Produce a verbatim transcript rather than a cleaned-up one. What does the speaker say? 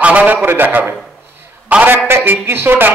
আলাদা করে দেখাবে। আর একটা এপিসোড।